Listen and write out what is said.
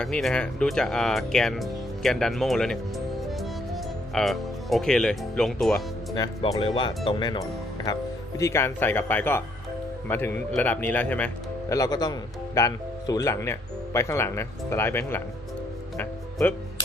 นี่นะฮะดูจากแกนดันโม่แล้วเนี่ย โอเคเลยลงตัวนะบอกเลยว่าตรงแน่นอนนะครับ วิธีการใส่กลับไปก็ มาถึงระดับนี้แล้วใช่ไหมแล้วเราก็ต้องดันศูนย์หลังเนี่ยไปข้างหลังนะสไลด์ไปข้างหลัง นะปึ๊บ